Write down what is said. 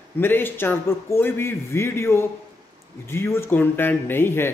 मेरे इस चैनल पर कोई भी video reuse content नहीं है।